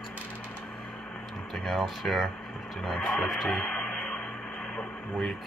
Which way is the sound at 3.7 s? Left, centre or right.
Centre.